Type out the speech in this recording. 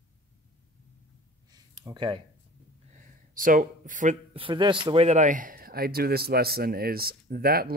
Okay. So for this, the way that I do this lesson is that